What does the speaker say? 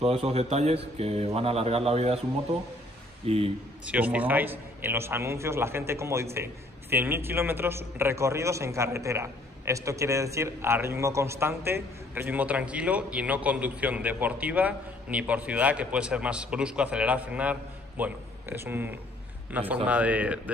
Todos esos detalles que van a alargar la vida de su moto. Y si os fijáis en los anuncios, la gente como dice, 100.000 kilómetros recorridos en carretera. Esto quiere decir a ritmo constante, ritmo tranquilo y no conducción deportiva ni por ciudad, que puede ser más brusco, acelerar, frenar. Bueno, es una forma de